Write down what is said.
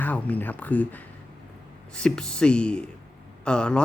9 มิลนะครับ คือ 14